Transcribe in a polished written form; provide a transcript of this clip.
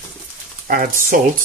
Add salt.